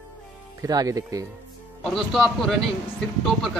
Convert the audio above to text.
फिर आगे देखते हैं। और दोस्तों आपको रनिंग सिर्फ टो पर।